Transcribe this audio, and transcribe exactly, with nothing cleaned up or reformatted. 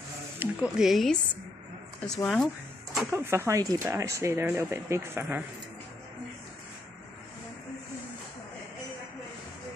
I've got these as well. I've got them for Heidi, but actually they're a little bit big for her.